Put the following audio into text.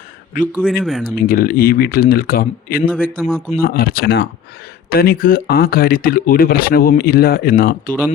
രുക്കുവിന് വേണമെങ്കിൽ ഈ വീട്ടിൽ നിൽക്കാം എന്ന് വ്യക്തമാക്കുന്ന അർച്ചന തനിക്ക് ആ കാര്യത്തിൽ ഒരു പ്രശ്നവും ഇല്ല എന്ന് തുറന്നു.